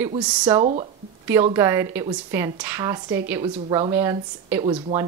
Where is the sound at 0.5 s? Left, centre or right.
Centre.